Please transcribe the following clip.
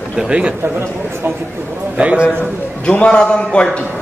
হয়ে গেছে। তারপরে জুমার আজান কয়টি?